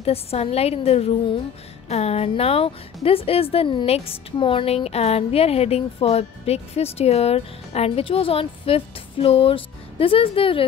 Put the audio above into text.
The sunlight in the room. And now this is the next morning and we are heading for breakfast here, and which was on 5th floor. This is the